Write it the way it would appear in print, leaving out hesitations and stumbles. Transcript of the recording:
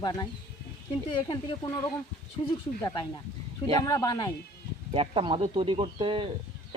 বানাই, কিন্তু এখান থেকে কোনো রকম সুযোগ সুবিধা পাই না, শুধু আমরা বানাই। একটা মাদুর তৈরি করতে।